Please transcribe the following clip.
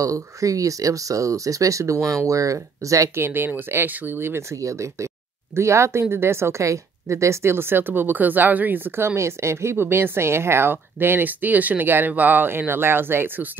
Previous episodes, especially the one where Zach and Danny was actually living together. Do y'all think that that's okay? That that's still acceptable? Because I was reading the comments and people been saying how Danny still shouldn't have got involved and allowed Zach to stay.